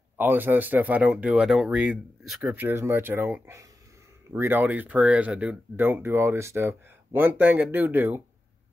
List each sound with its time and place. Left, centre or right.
0.2 s speech: right; by 2.3 s centre
2.4 s speech: right
2.7 s speech: right; by 5.6 s centre
5.8 s speech: right